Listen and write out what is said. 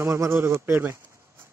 मारो मारो, देखो पेड़ में।